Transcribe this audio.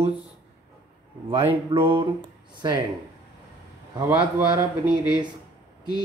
Wind blown sand, हवा द्वारा बनी रेत की।